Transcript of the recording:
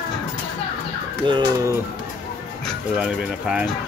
Oh, would have only been a pound.